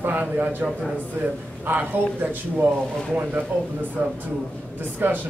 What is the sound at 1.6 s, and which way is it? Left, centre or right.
A man's voice, right.